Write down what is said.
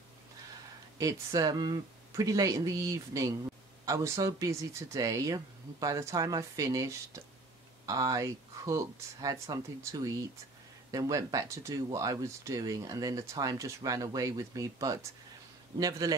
It's pretty late in the evening. I was so busy today. By the time I finished, I cooked, had something to eat, then went back to do what I was doing, and then the time just ran away with me. But nevertheless,